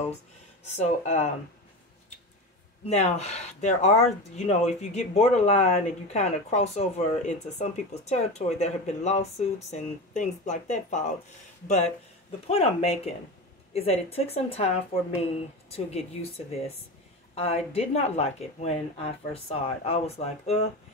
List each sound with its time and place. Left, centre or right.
0.7 s speech: left
2.8 s speech: left
15.7 s speech: left